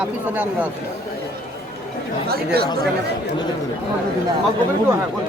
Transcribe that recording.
পিছনে আমরা আছি।